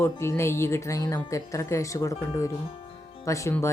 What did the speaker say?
ബോട്ടിൽ നെയ്യ് കിട്ടണമെങ്കിൽ നമുക്ക് എത്ര ക്യാഷ് കൊടുക്കേണ്ടി വരും? പശുമ്പാൽ.